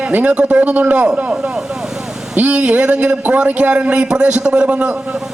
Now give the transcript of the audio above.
നിങ്ങൾക്ക് തോന്നുന്നുണ്ടോ ഈ ഏതെങ്കിലും ക്വാറിക്കാരൻ ഈ പ്രദേശത്ത് വരുമെന്ന്?